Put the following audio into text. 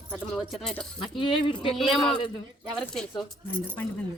పెద్దమ్మ వచ్చేటో. నాకు ఏమి ఏమో ఎవరికి తెలుసు. పండిపోయింది.